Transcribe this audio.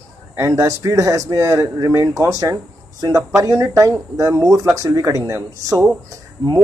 and the speed has been remained constant. So in the per unit time, the more flux will be cutting them. So more